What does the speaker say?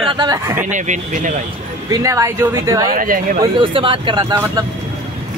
विनय भाई, विनय भाई जो भी थे भाई, जाएंगे भाई। उससे बात कर रहा था मतलब।